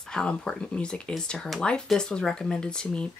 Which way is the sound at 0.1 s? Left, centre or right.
Centre.